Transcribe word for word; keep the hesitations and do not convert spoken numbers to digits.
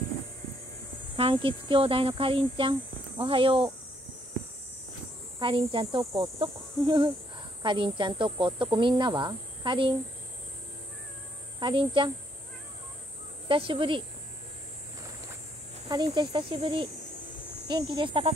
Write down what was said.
柑橘兄弟のかりんちゃん、おはよう。かりんちゃんとことこ。かりんちゃんとことこ、みんなは？かりん。かりんちゃん。久しぶり。かりんちゃん久しぶり。元気でしたか？